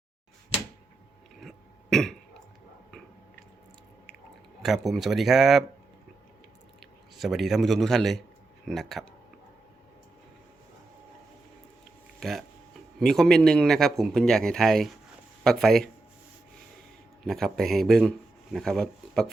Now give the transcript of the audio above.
ครับผมสวัสดีครับ สวัสดีท่านผู้ชมทุกท่านเลยนะครับ ก็ มีคอมเมนต์หนึ่งนะครับ ผมเพิ่นอยากให้ไทยปลั๊กไฟ นะครับ ไปให้เบิ้งนะครับ ว่าปลั๊ก